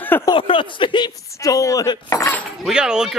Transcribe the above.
Or a thief stole it. We got to look